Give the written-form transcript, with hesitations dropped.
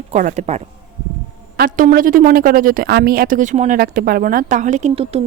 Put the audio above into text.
করাতে পারো। আর তোমরা যদি মনে করো যে আমি এত কিছু মনে রাখতে পারবো না, তাহলে কিন্তু তুমি